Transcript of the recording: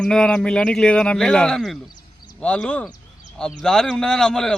ఉన్నదా నమ్మిల్లా నీకు లేదా నమ్మిల్లా? లేదా నమ్మిళ్ళు వాళ్ళు ఆ దారి ఉన్నదని అమ్మలేదు.